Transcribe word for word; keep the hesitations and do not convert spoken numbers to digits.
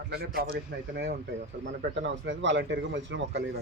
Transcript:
అట్లనే ప్రాపగేషన్ అయితేనే ఉంటాయి. అసలు మనం పెట్టని అవసరం లేదు, వాలంటీర్గా మొలిచిన మొక్కలు ఇవన్నీ.